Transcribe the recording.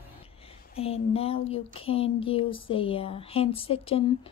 And now you can use the hand stitching.